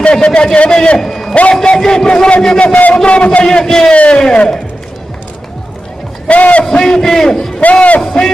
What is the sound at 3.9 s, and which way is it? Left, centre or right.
Speech, left.